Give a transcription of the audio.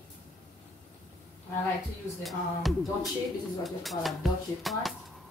I like to use the dutchie. This is what you call a dutchie pot.